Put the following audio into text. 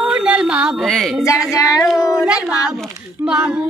Nel mabo, jara jaru nel mabo, babu.